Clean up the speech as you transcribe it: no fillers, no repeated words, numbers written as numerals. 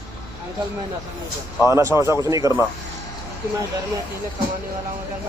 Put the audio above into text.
Uncle मैं नशा नहीं करता। हाँ, नशा वशा कुछ नहीं करना। क्योंकि मैं घर में अकेले कमाने वाला हूँ, अगर मैं।